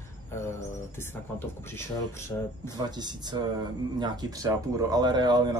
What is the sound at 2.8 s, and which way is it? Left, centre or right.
Speech, centre.